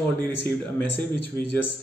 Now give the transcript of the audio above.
Already received a message which we just